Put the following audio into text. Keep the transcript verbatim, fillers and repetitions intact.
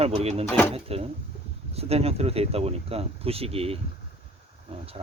잘 모르겠는데 하여튼 스텐 형태로 되어 있다 보니까 부식이 어, 잘.